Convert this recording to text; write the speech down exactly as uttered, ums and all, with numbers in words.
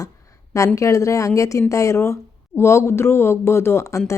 ನಾನು ಕೇಳಿದ್ರೆ ಹಂಗೆ ತಿಂತಾ ಇರು, ಹೋಗಿದ್ರು ಹೋಗ್ಬೋದು ಅಂತ.